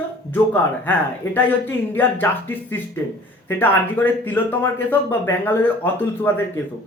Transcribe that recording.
Joker. হ্যাঁ, এটাই হচ্ছে ইন্ডিয়ার জাস্টিস সিস্টেম। সেটা আরজিকরের তিলোত্তমার কেস হোক বা ব্যাঙ্গালোরের অতুল সুভাষের কেস হোক।